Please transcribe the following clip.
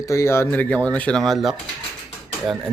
Ito ay nilagyan ko na siya ng lock. Ayan.